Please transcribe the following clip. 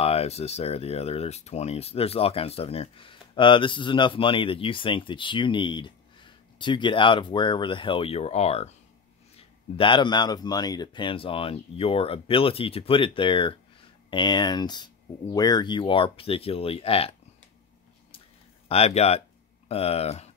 Fives, this, there, the other. There's 20s. There's all kinds of stuff in here. This is enough money that you think that you need to get out of wherever the hell you are. That amount of money depends on your ability to put it there and where you are particularly at. I've got